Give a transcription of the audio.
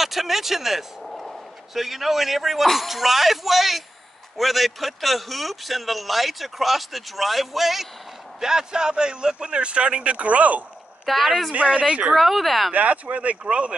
To mention this. So you know in everyone's driveway where they put the hoops and the lights across the driveway, that's how they look when they're starting to grow. That is where they grow them. That's where they grow them.